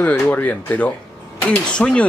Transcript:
Averiguar bien, pero el sueño.